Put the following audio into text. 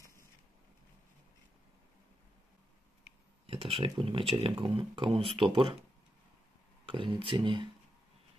Iată așa îi punem aici, avem ca un stopor care ne ține.